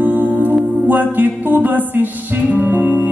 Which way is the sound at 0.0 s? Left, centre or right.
Right.